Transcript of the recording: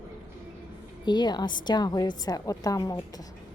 І стягується отам от.